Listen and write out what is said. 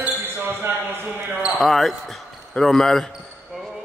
So it's not gonna zoom in or out. All right, it don't matter.